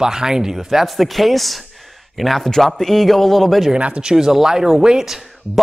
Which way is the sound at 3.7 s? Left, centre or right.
Right.